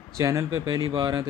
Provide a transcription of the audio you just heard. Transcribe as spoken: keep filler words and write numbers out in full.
Channel पे पहली बार हैं तो।